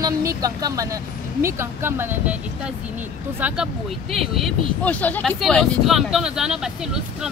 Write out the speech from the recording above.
Na Mika Nkamba na États-Unis tozalaka boye te, oyebi. Ochangeaki po ya nini? Baselo Scram, ntango nazala na baselo Scram.